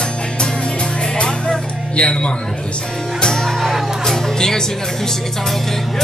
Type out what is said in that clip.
Yeah, on the monitor, please. Can you guys hear that acoustic guitar okay?